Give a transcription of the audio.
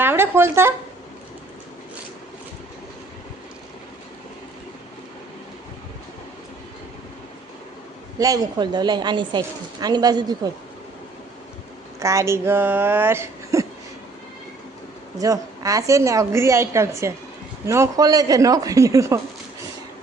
આવડે ખોલતા? લાય, હું ખોલ દઉં. લાય, આની સાઈડથી, આની બાજુથી ખોલ. કારીગર. જો, આ છે ને અઘરી આઈટમ છે. ન ખોલે કે ન ખોલે.